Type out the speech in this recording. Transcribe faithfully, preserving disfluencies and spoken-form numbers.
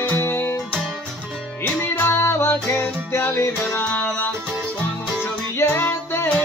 Y miraba gente alivianada con mucho billete.